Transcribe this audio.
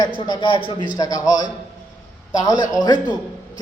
100 টাকা 120 টাকা হয়, তাহলে অহেতুক।